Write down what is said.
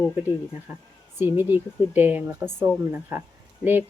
ก็ดีนะคะ สีไม่ดีก็คือแดงแล้วก็ส้มนะคะ เลข